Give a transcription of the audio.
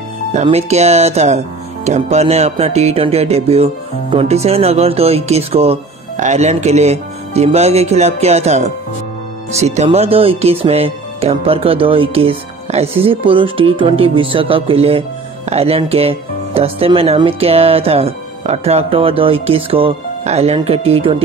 नामित किया गया था। कैंपर ने अपना T20 debut 27 अगस्त 2021 को आयरलैंड के लिए जिम्बाब्वे के खिलाफ किया था। सितंबर 2021 में कैंपर को 2021 ICC पुरुष T20 विश्व कप के लिए आयरलैंड के दस्ते में नामित किया गया था। 18 अक्टूबर 2021 को आयरलैंड के T20